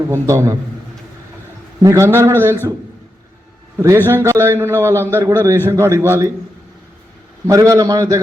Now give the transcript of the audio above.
పొందుతూ ఉన్నారు. మీకు అందరు కూడా తెలుసు, ration card line ఉన్న వాళ్ళందరూ కూడా రేషన్ కార్డు ఇవ్వాలి. మరి వాళ్ళ మన దగ్గర.